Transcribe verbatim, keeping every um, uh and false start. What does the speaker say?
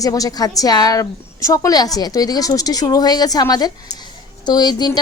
বসে খাচ্ছে আর সকলে আছে। তো এদিকে ষষ্ঠী শুরু হয়ে গেছে আমাদের। তো এই দিনটা।